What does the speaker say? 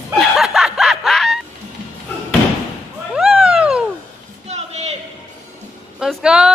Woo! Let's go.